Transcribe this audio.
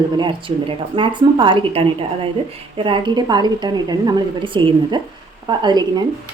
ഇതുപോലെ അരച്ചു കൊണ്ടുവരാം കേട്ടോ. മാക്സിമം പാല് കിട്ടാനായിട്ട്, അതായത് റാഗിയുടെ പാല് കിട്ടാനായിട്ടാണ് നമ്മളിതുപോലെ ചെയ്യുന്നത്. അപ്പോൾ അതിലേക്ക് ഞാൻ